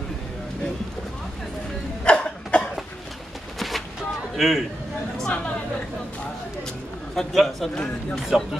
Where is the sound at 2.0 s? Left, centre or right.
Centre.